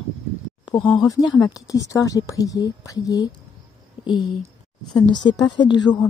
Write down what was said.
Pour en revenir à ma petite histoire, j'ai prié, prié, et ça ne s'est pas fait du jour au